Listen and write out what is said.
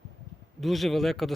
Дуже велика.